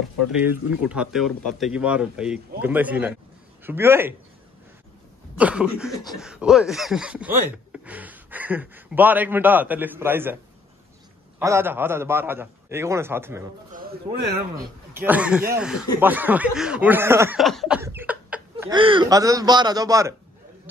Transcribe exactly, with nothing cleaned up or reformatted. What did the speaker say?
पड़ रही है, उनको उठाते हैं और बताते हैं कि बाहर भाई गंदा सीन है। शुभी ओए ओए ओए बाहर एक मिनट आ, तेरे लिए सरप्राइज है। आजा आजा आजा आजा बाहर आजा। एक कौन है साथ में? क्या हो गया? आजा बाहर आ जाओ बाहर।